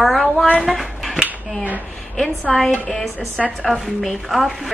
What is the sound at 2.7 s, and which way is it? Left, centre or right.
Speech, left.